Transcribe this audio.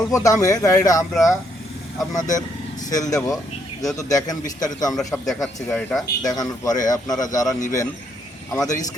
অল্প দামে গাড়িটা আমরা আপনাদের সেল দেব। যেহেতু দেখেন বিস্তারিত আমরা সব দেখাচ্ছি গাড়িটা, দেখানোর পরে আপনারা যারা নেবেন আমাদের।